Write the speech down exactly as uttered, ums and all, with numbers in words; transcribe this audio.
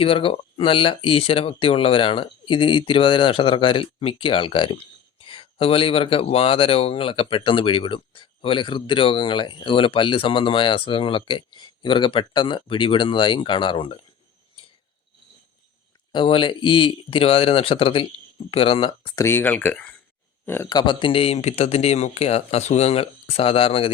ഇവർക്ക് നല്ല ഈശ്വരഭക്തിയുള്ളവരാണ് ഇത് ഈ തിരുവാതിര നക്ഷത്രക്കാരിൽ മിക്ക ആൾക്കാരും. അതുപോലെ ഇവർക്ക് വാതരോഗങ്ങളൊക്കെ പെട്ടെന്ന് പിടിപെടും. അതുപോലെ ഹൃദ്രോഗങ്ങളെ, അതുപോലെ പല്ല് സംബന്ധമായ അസുഖങ്ങളൊക്കെ ഇവർക്ക് പെട്ടെന്ന് പിടിപെടുന്നതായും കാണാറുണ്ട്. അതുപോലെ ഈ തിരുവാതിര നക്ഷത്രത്തിൽ പിറന്ന സ്ത്രീകൾക്ക് കഫത്തിൻ്റെയും പിത്തത്തിൻ്റെയും ഒക്കെ അസുഖങ്ങൾ സാധാരണഗതിയിൽ.